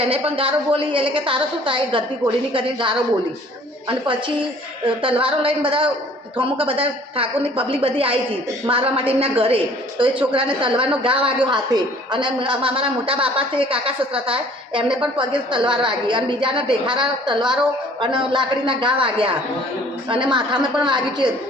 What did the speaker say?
એને પણ ગારો બોલી, એટલે કે તારો શું થાય, ઘરથી ગોળીની કરીને ગારો બોલી. અને પછી તલવારો લઈને બધા અમુક બધા ઠાકોરની પબ્લિક બધી આવી હતી મારવા માટે એમના ઘરે. તો એ છોકરાને તલવારનો ઘા વાગ્યો હાથે, અને અમારા મોટા બાપા છે એ કાકા સસરા થાય, એમને પણ પગે તલવાર વાગી, અને બીજાના ઢેખારા તલવારો અને લાકડીના ઘા વાગ્યા અને માથામાં પણ વાગ્યું છે.